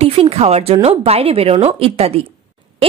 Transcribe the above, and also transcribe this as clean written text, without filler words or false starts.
Tiffin খাওয়ার জন্য বাইরে বেরোনো ইত্যাদি।